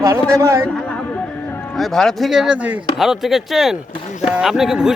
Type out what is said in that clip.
ভারতে ভাই, আমি ভারত থেকে এসেছি। ভারত থেকে এসেছেন? আপনি কি?